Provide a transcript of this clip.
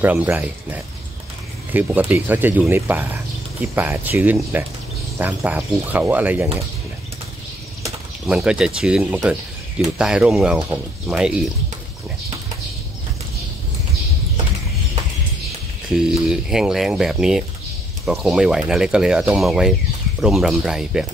รำไรนะ คือปกติเขาจะอยู่ในป่าที่ป่าชื้นนะตามป่าภูเขาอะไรอย่างเงี้ยนะ มันก็จะชื้นมันก็อยู่ใต้ร่มเงาของไม้อื่นนะ คือแห้งแล้งแบบนี้ ก็คงไม่ไหวนะเล็กก็เลยเอาต้องมาไว้ร่มรำไรแบบ